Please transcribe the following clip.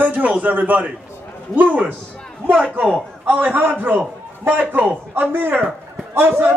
Individuals, everybody. Louis, Michael, Alejandro, Michael, Amir, also.